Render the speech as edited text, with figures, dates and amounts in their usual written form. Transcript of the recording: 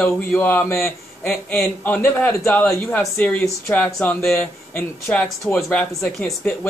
Know who you are, man. And on Never Had a Dollar, you have serious tracks on there and tracks towards rappers that can't spit.